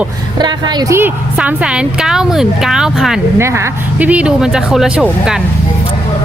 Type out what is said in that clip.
ราคาอยู่ที่ 399,000 นะคะ พี่ๆดูมันจะคนละโฉมกัน